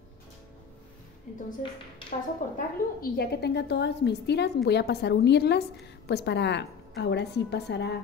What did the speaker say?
Entonces paso a cortarlo y ya que tenga todas mis tiras voy a pasar a unirlas, pues para ahora sí pasar a